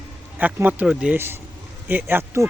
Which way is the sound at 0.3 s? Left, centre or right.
Right.